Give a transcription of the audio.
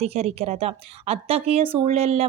அதிகரிக்கிறது. அத்தகைய சூழலில்.